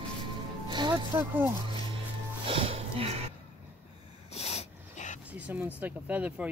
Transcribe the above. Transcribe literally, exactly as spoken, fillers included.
Oh, that's so cool. See someone stick a feather for you.